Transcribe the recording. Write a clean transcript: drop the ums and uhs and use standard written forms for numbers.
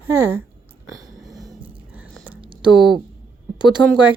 হ্যাঁ, তো প্রথম কয়েকটা।